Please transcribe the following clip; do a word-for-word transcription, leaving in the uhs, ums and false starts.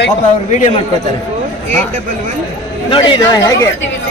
ಪಾಪ ಅವ್ರು ವಿಡಿಯೋ ಮಾಡ್ಕೋತಾರೆ. ನೋಡಿ, ಇದು ಹೇಗೆ.